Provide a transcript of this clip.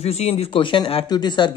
If you see in this question, activities are